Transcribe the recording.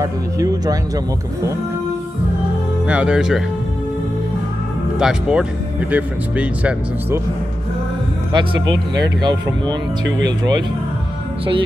Part of the huge range of Muck and Fun. Now there's your dashboard, your different speed settings and stuff. That's the button there to go from one two-wheel drive. So you